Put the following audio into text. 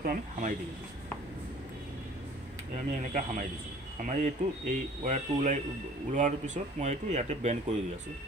আমি সামাই দিম। এই আমি এনেকৈ সামাই দিছোঁ। সামাই এইটো এই ৱায়াৰটো ওলোৱাৰ পিছত মই এইটো ইয়াতে বেণ্ড কৰি দি আছোঁ।